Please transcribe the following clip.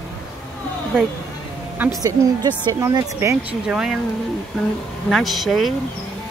Like, I'm just sitting on this bench enjoying the nice shade.